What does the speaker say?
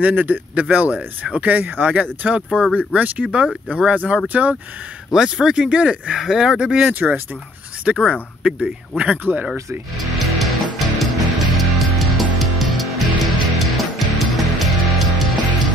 Then the Velez. Okay, I got the tug for a rescue boat, the Horizon Harbor tug. Let's freaking get it. It ought to be interesting. Stick around. Big B, with Ironclad RC.